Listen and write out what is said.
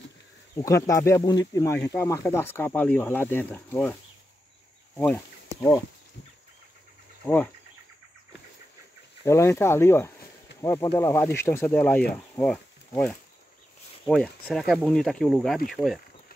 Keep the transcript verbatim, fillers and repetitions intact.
O canto da abelha é bonito demais, gente. Olha a marca das capas ali, ó, lá dentro. Olha. Olha, ó. Ó. Ela entra ali, ó. Olha pra onde ela vai, a distância dela aí, ó. Ó, olha. Olha, será que é bonito aqui o lugar, bicho? Olha.